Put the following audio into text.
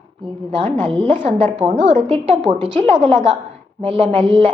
இதுதான் நல்ல சந்தர்ப்பம்னு ஒரு திட்டம் போட்டுச்சு லகலகா. மெல்ல மெல்ல.